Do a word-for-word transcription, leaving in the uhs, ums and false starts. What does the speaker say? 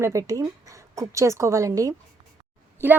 పెట్టి కుక్ చేసుకోవాలండి. ఇలా.